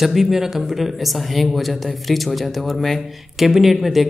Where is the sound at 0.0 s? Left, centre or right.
Centre.